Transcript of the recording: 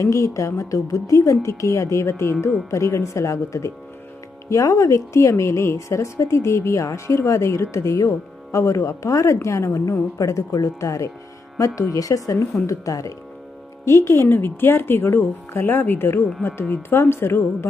ಸಂಗೀತ ಮತ್ತು ಬುದ್ಧಿವಂತಿಕೆಯ ದೇವತೆ ಎಂದು ಪರಿಗಣಿಸಲಾಗುತ್ತದೆ. ಯಾವ ವ್ಯಕ್ತಿಯ ಮೇಲೆ ಸರಸ್ವತಿ ದೇವಿಯ ಆಶೀರ್ವಾದ ಇರುತ್ತದೆಯೋ ಅವರು ಅಪಾರ ಜ್ಞಾನವನ್ನು ಪಡೆದುಕೊಳ್ಳುತ್ತಾರೆ ಮತ್ತು ಯಶಸ್ಸನ್ನು ಹೊಂದುತ್ತಾರೆ. ಈಕೆಯನ್ನು ವಿದ್ಯಾರ್ಥಿಗಳು, ಕಲಾವಿದರು ಮತ್ತು ವಿದ್ವಾಂಸರು.